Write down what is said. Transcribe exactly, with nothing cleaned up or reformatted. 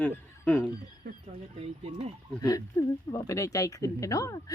เจ้าจะใจเย็นแน่ บอกไปได้ใจขึ้นแต่เนาะ